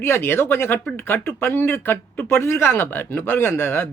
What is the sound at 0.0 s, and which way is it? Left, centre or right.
Speech, left.